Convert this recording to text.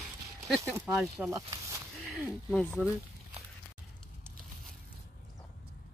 Maşallah. Nasıl?